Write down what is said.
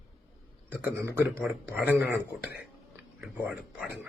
ഇതൊക്കെ നമുക്കൊരുപാട് പാഠങ്ങളാണ് കൂട്ടരെ, ഒരുപാട് പാഠങ്ങൾ.